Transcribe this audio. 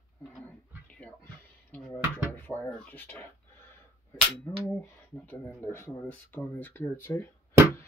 Yeah, I'm gonna dry fire just to let you know, nothing in there. So this gun is cleared safe.